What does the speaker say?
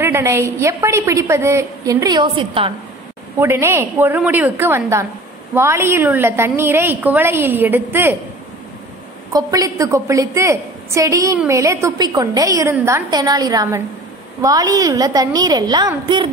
திருடனை எப்படி பிடிப்பது என்று யோசித்தான். உடனே ஒரு முடிவுக்கு வந்தான். வாளியில் உள்ள தண்ணீரை குவளையில் எடுத்து கொப்பளித்து கொப்பளித்து செடியின் மேலே துப்பிக்கொண்டே இருந்தான் தெனாலிராமன். வாளியில் உள்ள தண்ணீர் எல்லாம் தீர்ந்து.